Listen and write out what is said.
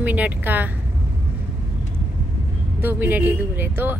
Minute ही दूर है। तो।